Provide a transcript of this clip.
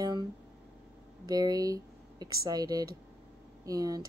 Am very excited and